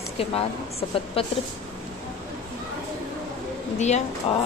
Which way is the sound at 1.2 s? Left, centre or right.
Left.